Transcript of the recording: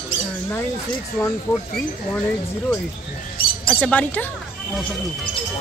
9614318083। আচ্ছা, বাড়িটা? অশোকনগর।